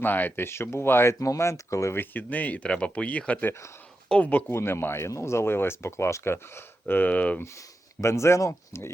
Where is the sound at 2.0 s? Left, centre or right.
Left.